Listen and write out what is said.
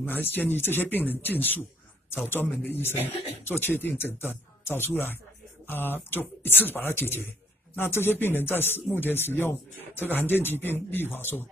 我们还是建议这些病人尽速找专门的医生做确定诊断，找出来就一次把它解决。那这些病人在目前使用这个罕见疾病立法所。